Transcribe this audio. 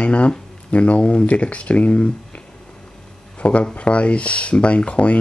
You know, DealExtreme, Focal Price, buying coins.